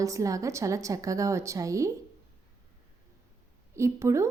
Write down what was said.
లాగా చాలా చక్కగా వచ్చాయి. ఇప్పుడు.